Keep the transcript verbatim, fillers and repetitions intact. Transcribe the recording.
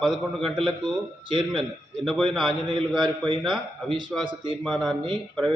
పదకొండు గంటలకు చైర్మన్ ఎన్నబోయిన ఆంజనేయులు గారి పైన అవిశ్వాస తీర్మానాన్ని ప్రవేశ.